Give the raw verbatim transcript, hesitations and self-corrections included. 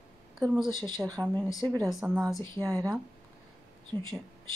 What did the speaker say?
Qırmızı şəkər xəmirini isə biraz da nazik yayıram. Çünki